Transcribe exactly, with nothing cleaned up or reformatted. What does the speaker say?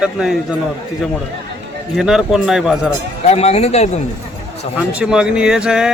नाही जनावर, तिच्यामुळं घेणार कोण नाही बाजारात. काय मागणी काय तुम्ही? आमची मागणी हेच आहे.